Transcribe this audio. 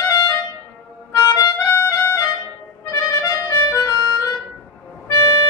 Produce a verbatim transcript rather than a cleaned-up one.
(no speech)